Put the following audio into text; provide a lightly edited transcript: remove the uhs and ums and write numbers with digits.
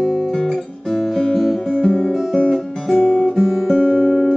(no speech)